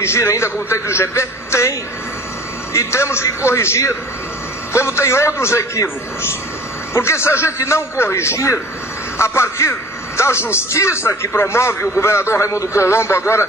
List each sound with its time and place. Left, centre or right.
0.0 s a man's voice: left